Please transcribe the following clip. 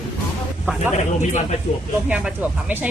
มาจากโรงพยาบาลประจวบ โรงพยาบาลประจวบค่ะไม่ใช่